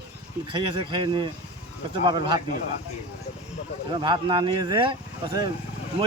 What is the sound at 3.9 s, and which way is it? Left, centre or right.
Speech, centre.